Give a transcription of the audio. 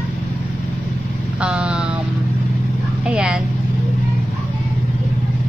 Ayan.